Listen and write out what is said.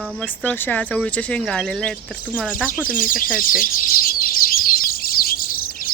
मस्त अशा चवळीच्या शेंगा आलेल्या आहेत, तर तुम्हाला दाखवतो मी कशा आहेत ते.